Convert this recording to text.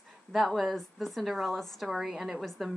That was the Cinderella story, and it was the